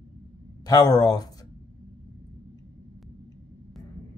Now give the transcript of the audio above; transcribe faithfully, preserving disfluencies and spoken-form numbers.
Power off.